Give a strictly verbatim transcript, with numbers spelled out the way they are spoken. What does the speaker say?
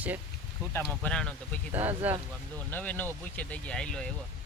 છે. ખૂટામાં ભરાણો તો પછી તો તાજા. શું કરવું? આમ જો નવે નવો પૂછે દઈ હાઈલો એવો.